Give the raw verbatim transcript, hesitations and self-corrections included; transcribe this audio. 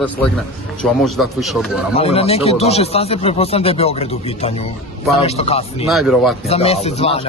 Slegne, ću vam moći dati više odgovora. Ali na neke duže staze, pretpostavljam da je Beograd u pitanju. Pa, za nešto kasnije. Za Najvjerovatnije, da. Mesec, dva.